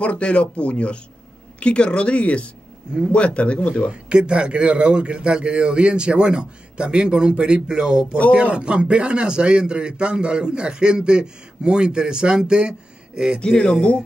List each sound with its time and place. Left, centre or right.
0.0 s speech: left
3.9 s a man's voice: right